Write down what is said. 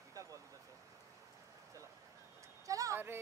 निकाल बॉल उधर से, चला। चलो। अरे।